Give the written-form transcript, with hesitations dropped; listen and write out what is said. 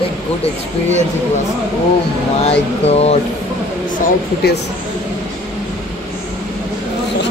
Good experience it was. Oh my God. Sound footage.